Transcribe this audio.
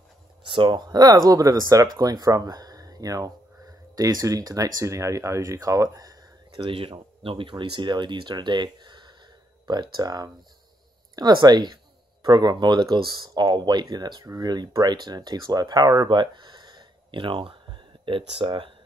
So that was a little bit of a setup going from, you know, day suiting to night suiting, I usually call it, because as you know, nobody can really see the LEDs during the day. But unless I program a mode that goes all white and that's really bright and it takes a lot of power, but you know, it's